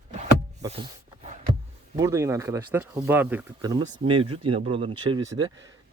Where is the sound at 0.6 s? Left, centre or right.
Centre.